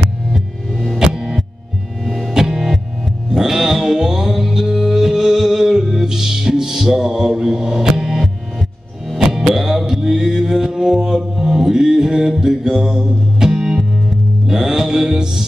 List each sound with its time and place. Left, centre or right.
0.3 s music: centre
0.9 s music: centre
2.0 s music: centre
2.3 s music: centre
9.2 s music: centre